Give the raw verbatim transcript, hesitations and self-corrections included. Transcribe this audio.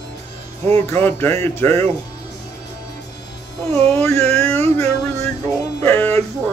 Oh, God dang it, Dale. Oh, yeah, everything going bad for